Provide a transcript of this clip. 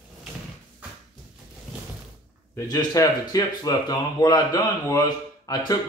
that just have the tips left on them. What I done was I took